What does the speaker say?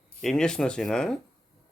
ఏం చేస్తున్నావు సీనా?